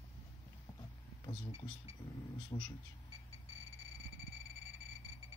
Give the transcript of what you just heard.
По звуку слушайте.